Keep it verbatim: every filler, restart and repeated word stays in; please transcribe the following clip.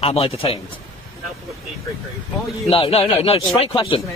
Am I detained? No, no, no, no, straight question.